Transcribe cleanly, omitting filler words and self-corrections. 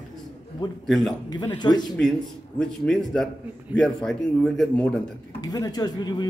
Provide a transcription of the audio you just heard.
Till now. Given a choice, Which means that we are fighting, we will get more than 30. Given a choice, will you